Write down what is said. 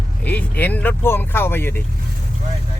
เอ้ยเห็นรถพ่วงมันเข้าไปอยู่ดิ ไม่ใส่